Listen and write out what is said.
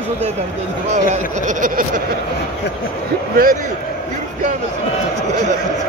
Στο τέταρτο λοιπόν. Μέρη, τι ρουφιάνος είναι ο τέταρτος.